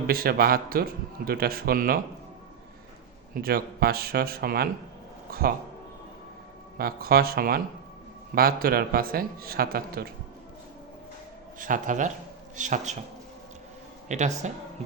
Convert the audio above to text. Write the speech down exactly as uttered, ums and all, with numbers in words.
চব্বিশে বাহাত্তর, দুটা শূন্য যোগ পাঁচশো সমান খ, বা খ সমান বাহাত্তর আর পাঁচে সাতাত্তর, সাত হাজার সাতশো। এটা হচ্ছে।